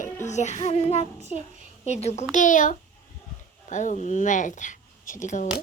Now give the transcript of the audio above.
이제 한낙지 얘 누구게요? 바로 메타. 저리 가고요.